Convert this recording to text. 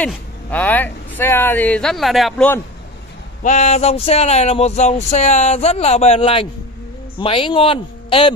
Đấy, xe thì rất là đẹp luôn. Và dòng xe này là một dòng xe rất là bền lành, máy ngon, êm.